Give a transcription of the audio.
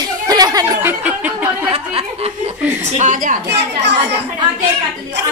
आजा आजा आजा, आके काट लियो।